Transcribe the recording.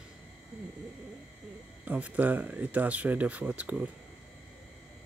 After it has read the fault code.